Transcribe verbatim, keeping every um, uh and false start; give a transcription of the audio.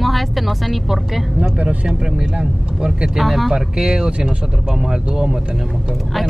A este, no sé ni por qué. No, pero siempre en Milán, porque tiene Ajá. el parqueo, si nosotros vamos al Duomo tenemos que... Bueno,